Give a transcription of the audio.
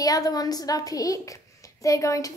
The other ones that I pick, they're going to